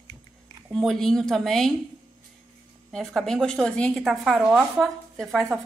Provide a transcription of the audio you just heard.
Com molhinho também, né? Fica bem gostosinho. Aqui tá a farofa. Você faz sua